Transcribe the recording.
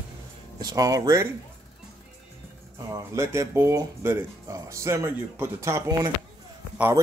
It's all ready. Let that boil, let it simmer. You put the top on it.